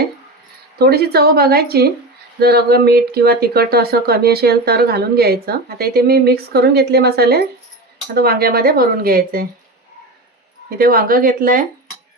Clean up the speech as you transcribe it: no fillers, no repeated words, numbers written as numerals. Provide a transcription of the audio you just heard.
थोडीशी चव बघायची, जर अगं मीठ किंवा तिखट असं कमी असेल तर घालून घ्यायचं. आता इथे मी मिक्स करून घेतले मसाले. आता वांग्यामध्ये भरून घ्यायचे. इथे वांगं घेतलं आहे.